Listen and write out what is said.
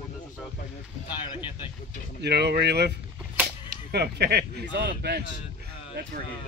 I'm tired, I can't think. You don't know where you live? Okay. He's on a bench. That's where he is.